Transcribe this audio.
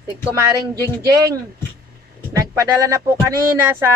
Si Kumaring Jingjing. Nagpadala na po kanina sa